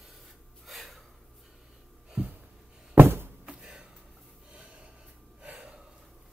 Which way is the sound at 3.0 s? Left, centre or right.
Right.